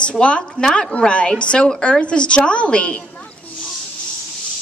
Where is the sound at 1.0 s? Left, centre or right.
Left.